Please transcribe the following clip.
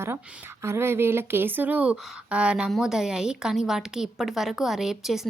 60,000 కేసులు నమోదయ్యాయి. కానీ వాటికి ఇప్పటి వరకు ఆ రేప్ చేసిన.